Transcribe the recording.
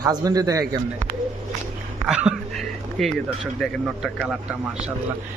হাজবেন্ডে দেখাই কেমনে। এই যে দর্শক দেখেন নটটা কালারটা মাশাআল্লাহ।